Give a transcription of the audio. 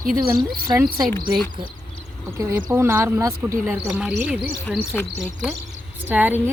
இது வந்து front side brake. Okay, எப்போவும் நார்மலாக ஸ்கூட்டியில் இருக்க மாதிரியே இது front side brake. Steering.